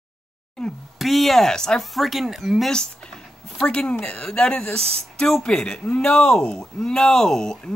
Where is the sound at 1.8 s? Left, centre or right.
Centre.